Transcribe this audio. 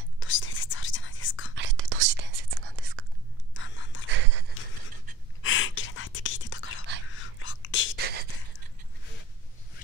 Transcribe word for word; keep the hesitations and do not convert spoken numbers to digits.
都市伝説あるじゃないですか。あれって都市伝説なんですか？何なんだろう。切れないって聞いてたから、はい、ラッキーと思って。